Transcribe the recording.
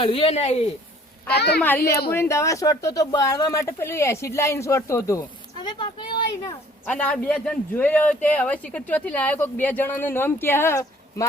હળવીએ નહીં. આ તો મારી લેબુની દવા છોડતો તો બાળવા માટે પેલું એસિડ લાઈન છોડતો હતો. અમે પકડ્યો હોય ને. અને આ બે જણ જોઈ રહ્યો તે હવે શિખર ચોથી લાયો કોક બે જણાનું નામ કે હ.